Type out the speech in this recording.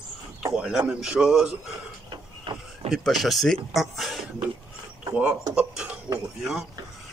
3, la même chose. Et pas chassé. 1, 2, 3, hop, on revient.